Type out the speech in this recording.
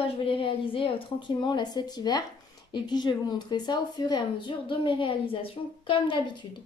Je vais les réaliser tranquillement là cet hiver. Et puis je vais vous montrer ça au fur et à mesure de mes réalisations comme d'habitude.